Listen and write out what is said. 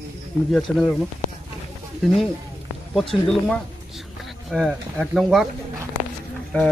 Media channel rokno. Tini Poschim Dulungma 1 nong ward.